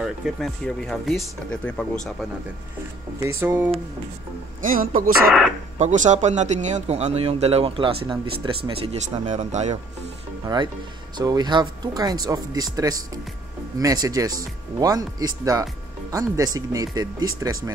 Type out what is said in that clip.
Equipment, here we have this, at ito yung pag-uusapan natin. Okay, so ngayon pag-usapan natin ngayon kung ano yung dalawang klase ng distress messages na meron tayo. Alright? So we have two kinds of distress messages. One is the undesignated distress